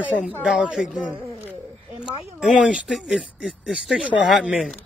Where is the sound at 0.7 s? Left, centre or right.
Centre.